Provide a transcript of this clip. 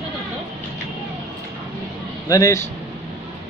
Dhanesh.